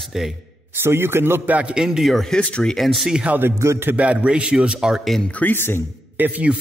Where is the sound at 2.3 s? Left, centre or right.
Centre.